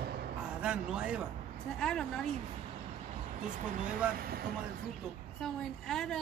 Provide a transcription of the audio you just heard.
A Adán, no a Eva. To Adam, not Eve. Entonces cuando Eva toma del fruto, So when Adam